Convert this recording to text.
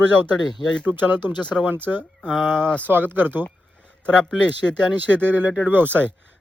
सूरज आवताडे या YouTube channel तुमच्या सर्वांचं स्वागत करतो. तर आपले शेती आणि शेती रिलेटेड व्यवसाय.